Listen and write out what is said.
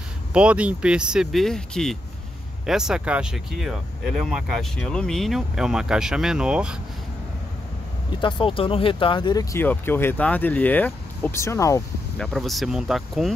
Podem perceber que essa caixa aqui, ó, ela é uma caixa em alumínio, é uma caixa menor. E tá faltando o retarder aqui, ó, porque o retarder ele é opcional. Dá para você montar com